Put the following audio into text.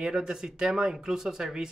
De sistemas, incluso servicios.